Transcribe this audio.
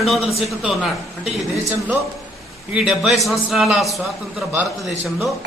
200 సీట్లతో ఉన్నాడు. అంటే ఈ దేశంలో ఈ 70 సంవత్సరాల స్వాతంత్ర భారతదేశంలో.